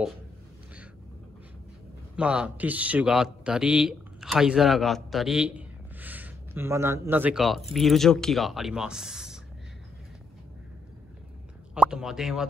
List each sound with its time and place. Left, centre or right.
2.1 s a man's voice: centre
11.7 s speech: centre